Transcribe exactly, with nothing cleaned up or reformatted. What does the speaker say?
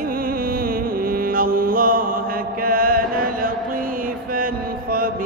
إن الله كان لطيفا خبيرا.